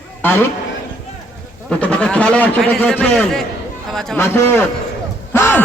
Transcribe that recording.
আরিফ তো তোমাকে খেলোয়াড় ছুটে গিয়েছেন মাসুদ।